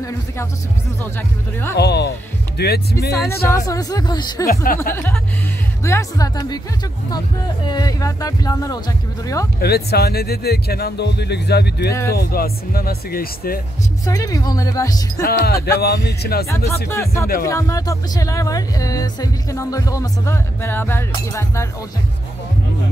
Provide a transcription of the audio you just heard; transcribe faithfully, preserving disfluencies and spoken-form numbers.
Önümüzdeki hafta sürprizimiz olacak gibi duruyor. Oo, düet mi? Biz seninle daha sonrasında konuşuruz. Duyarsın zaten büyük. Çok tatlı e, eventler, planlar olacak gibi duruyor. Evet, sahnede de Kenan Doğulu ile güzel bir düet Evet. de oldu aslında. Nasıl geçti? Şimdi söylemeyeyim onları ben şimdi. Ha, devamı için aslında Ya tatlı, tatlı sürprizin devamı. planlar, tatlı şeyler var. Ee, sevgili Kenan Doğulu olmasa da beraber eventler olacak.